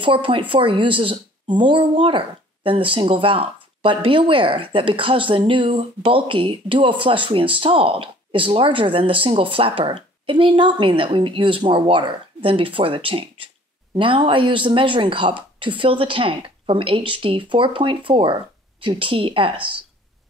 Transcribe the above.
4.4 uses more water than the single valve. But be aware that because the new bulky Duoflush we installed is larger than the single flapper, it may not mean that we use more water than before the change. Now I use the measuring cup to fill the tank from HD 4.4 to TS.